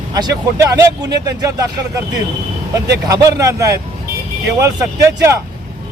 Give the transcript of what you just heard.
असे खोटे अनेक गुन्हे त्यांच्यावर दाखल करतील, पण ते घाबरणार नाहीत. केवळ सत्तेच्या.